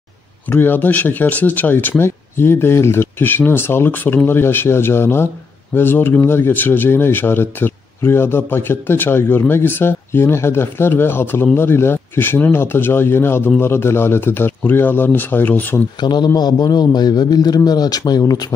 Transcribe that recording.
Rüyada şekersiz çay içmek iyi değildir. Kişinin sağlık sorunları yaşayacağına ve zor günler geçireceğine işarettir. Rüyada pakette çay görmek ise yeni hedefler ve atılımlar ile kişinin atacağı yeni adımlara delalet eder. Rüyalarınız hayır olsun. Kanalıma abone olmayı ve bildirimleri açmayı unutmayın.